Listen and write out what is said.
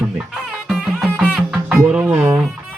ఉంది. పూర్వం.